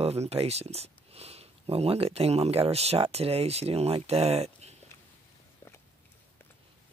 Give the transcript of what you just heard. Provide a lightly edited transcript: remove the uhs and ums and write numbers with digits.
And patience. Well, one good thing, Mom got her shot today. She didn't like that.